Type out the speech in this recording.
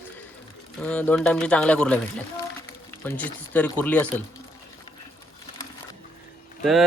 दोन टाइमची चांगल्या कुर्ल्या भेटल्या, 25-30 तरी कुर्ली असेल. तर.